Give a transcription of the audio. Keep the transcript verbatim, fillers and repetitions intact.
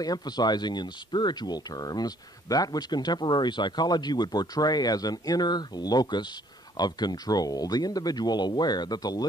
Emphasizing in spiritual terms that which contemporary psychology would portray as an inner locus of control, the individual aware that the